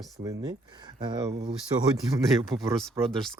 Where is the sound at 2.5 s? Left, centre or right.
Centre.